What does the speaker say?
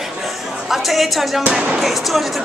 Up to 800, I'm like, okay, it's 200 to